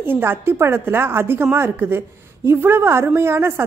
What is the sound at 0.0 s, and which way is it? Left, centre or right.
A woman's voice, right.